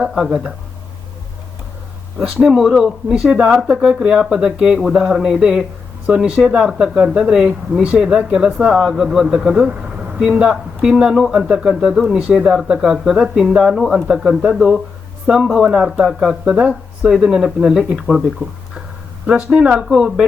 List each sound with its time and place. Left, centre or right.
0.0 s speech: centre
2.1 s speech: centre
17.1 s speech: centre
19.3 s speech: centre